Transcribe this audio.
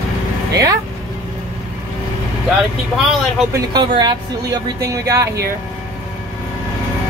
Yeah. Gotta keep hauling, hoping to cover absolutely everything we got here.